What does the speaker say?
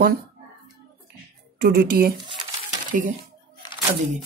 2 dt है, ठीक है। अब देखिए।